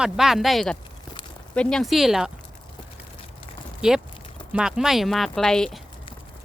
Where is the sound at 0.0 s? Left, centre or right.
Centre.